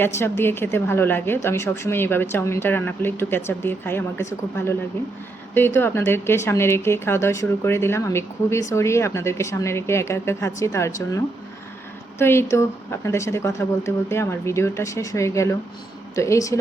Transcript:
Ketchup দিয়ে খেতে ভালো লাগে। তো আমি সবসময় এইভাবে চাউমিনটা রান্না করলে একটু কেচাপ দিয়ে খাই, আমার কাছে খুব ভালো লাগে। তো এই তো আপনাদেরকে সামনে রেখে খাওয়া দাওয়া শুরু করে দিলাম। আমি খুবই সরি আপনাদেরকে সামনে রেখে একা একা খাচ্ছি তার জন্য। তো এই তো আপনাদের সাথে কথা বলতে বলতে আমার ভিডিওটা শেষ হয়ে গেল। তো এই ছিল।